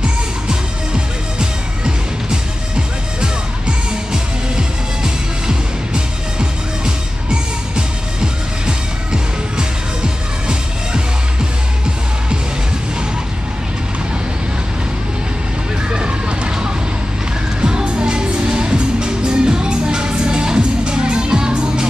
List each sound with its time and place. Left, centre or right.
0.5 s music: right
4.1 s music: right
17.6 s music: right